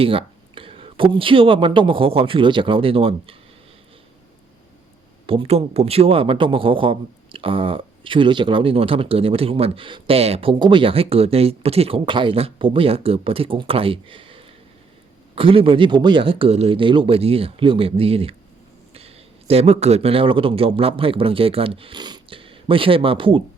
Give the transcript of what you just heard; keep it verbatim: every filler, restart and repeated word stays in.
ๆอ่ะ ผมเชื่อว่ามันต้องมาขอความช่วยเหลือจากเราแน่นอน ผมต้องผมเชื่อว่ามันต้องมาขอความ ช่วยเหลือจากเราแน่นอนถ้ามันเกิดในประเทศของมัน แต่ผมก็ไม่อยากให้เกิดในประเทศของใครนะผมไม่อยากให้เกิดประเทศของใคร คือเรื่องแบบนี้ผมไม่อยากให้เกิดเลยในโลกใบนี้นะเรื่องแบบนี้เนี่ย แต่เมื่อเกิดมาแล้วเราก็ต้องยอมรับให้กำลังใจกัน ไม่ใช่มาพูด